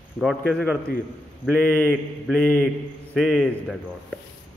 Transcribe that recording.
Goat कैसे करती है? Bleat bleat says the goat.